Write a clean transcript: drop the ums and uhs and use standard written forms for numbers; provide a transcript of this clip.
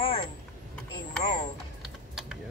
1. Enroll.